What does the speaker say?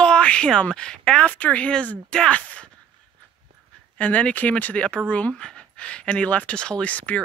Him after his death. And then he came into the upper room and he left his Holy Spirit.